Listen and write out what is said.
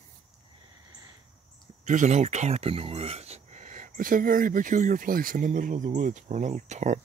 There's an old tarp in the woods. It's a very peculiar place in the middle of the woods for an old tarp.